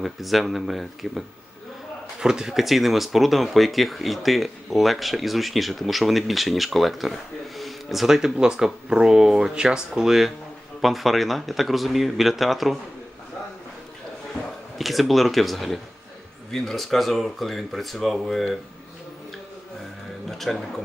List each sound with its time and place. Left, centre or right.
0.0 s speech: centre
2.2 s speech: centre
14.8 s speech: centre
20.2 s speech: centre